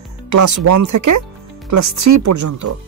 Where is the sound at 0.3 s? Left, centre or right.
Right.